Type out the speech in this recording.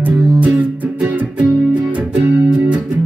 (no speech)